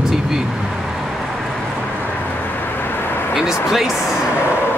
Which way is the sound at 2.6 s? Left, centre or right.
Left.